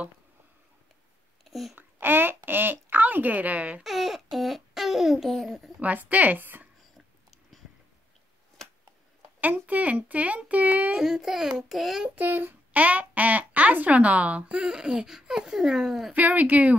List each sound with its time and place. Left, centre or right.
1.4 s speech: centre
1.8 s speech: right
3.8 s a sound: centre
5.3 s a child's voice: centre
5.8 s speech: right
9.4 s speech: right
11.0 s a child's voice: centre
12.2 s speech: right; by 16.1 s centre
16.1 s speech: right